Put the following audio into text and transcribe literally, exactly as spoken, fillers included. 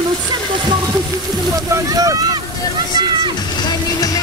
Sendelsman op positie nummer twee. En de derde positie. Wij nemen mee.